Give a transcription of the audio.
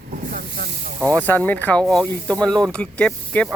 อ๋อ สั่นเม็ดข้าวออกอีก ตัวมันโลนคือเก็บ